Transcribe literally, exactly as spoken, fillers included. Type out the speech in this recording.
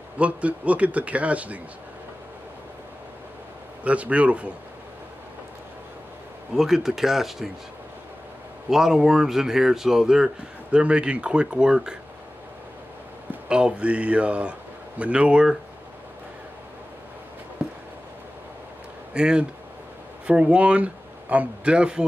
Look, the, look at the castings. That's beautiful. Look at the castings. A lot of worms in here, so they're they're making quick work of the uh, manure. And for one, I'm definitely